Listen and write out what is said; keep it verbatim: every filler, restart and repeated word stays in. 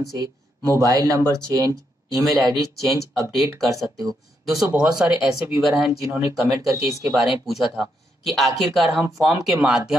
से mobile number change, email I D change update कर सकते हो। दोस्तों बहुत सारे ऐसे व्यूअर हैं जिन्होंने कमेंट करके इसके बारे में पूछा था कि आखिरकार हम फॉर्म के माध्यम।